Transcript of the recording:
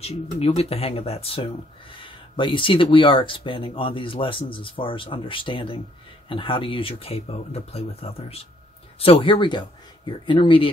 You'll get the hang of that soon. But you see that we are expanding on these lessons as far as understanding and how to use your capo and to play with others. So here we go, your intermediate.